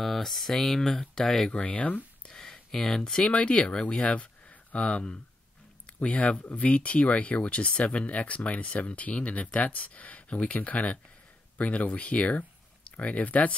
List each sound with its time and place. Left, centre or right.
0.0 s speech: centre
1.5 s speech: left
2.2 s a sound: centre
3.3 s speech: left